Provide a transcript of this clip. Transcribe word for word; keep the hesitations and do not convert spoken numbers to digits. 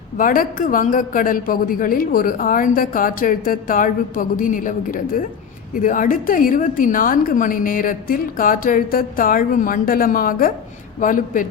வடக்கு வங்கக்கடல் பகுதிகளில் ஒரு ஆழ்ந்த காற்றழுத்த தாழ்வு பகுதி நிலவுகிறது. இது அடுத்த இருபத்தி நான்கு மணி நேரத்தில் காற்றழுத்த தாழ்வு மண்டலமாக வலுப்பெற்று.